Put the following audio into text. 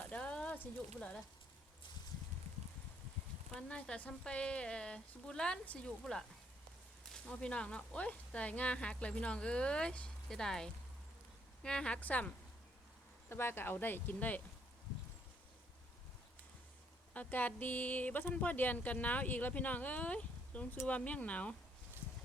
Dah sejuk pula dah. Panas tak sampai sebulan sejuk pula. เนาะพี่น้องเนาะโอ้ยแต่งาหักเลยพี่น้องเอ้ยจะได้งาหักซ้ำแต่ว่าก็เอาได้กินได้ อากาศดีบ่ทันพอเดือนกันหนาวอีกแล้วพี่น้องเอ้ยสมชื่อว่าเมี่ยงหนาว